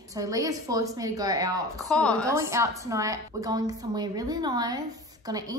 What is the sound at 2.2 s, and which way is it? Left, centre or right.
A woman's voice, centre.